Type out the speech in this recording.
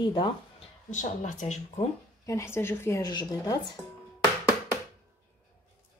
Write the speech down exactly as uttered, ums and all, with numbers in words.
ان شاء الله تعجبكم. كنحتاجو فيها جوج بيضات.